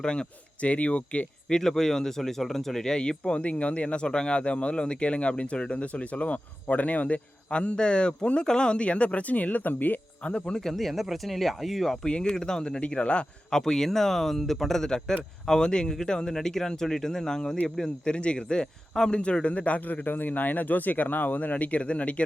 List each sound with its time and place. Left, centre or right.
0.0 s speech: left
0.6 s speech: left
1.5 s speech: centre; by 10.0 s left
10.2 s speech: left
10.6 s speech: centre
12.0 s speech: left
13.5 s speech: centre
18.0 s speech: left